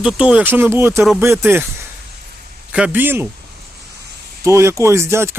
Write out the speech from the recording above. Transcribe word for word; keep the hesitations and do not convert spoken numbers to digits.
До того, якщо не будете робити кабіну, то якогось дядька.